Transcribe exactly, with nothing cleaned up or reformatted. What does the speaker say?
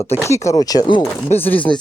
Такі, короче, ну, без різниці.